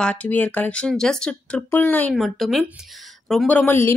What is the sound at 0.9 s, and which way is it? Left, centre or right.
Speech, centre.